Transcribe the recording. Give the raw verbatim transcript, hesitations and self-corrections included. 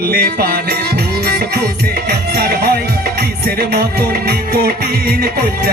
পারে ফুসফুসে ক্যান্সার হয়, বিষের মতন নিকোটিন।